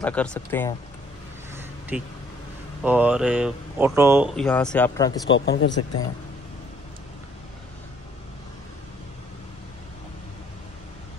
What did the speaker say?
कर सकते हैं, ठीक। और ऑटो यहाँ से आप ट्रंक इसको ओपन कर सकते हैं।